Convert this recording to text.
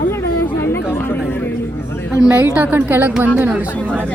ಅಲ್ಲಿ ಮೆಲ್ಟ್ ಹಾಕೊಂಡು ಕೆಳಗೆ ಬಂದು ನೋಡಿ ಸುಮಾರು.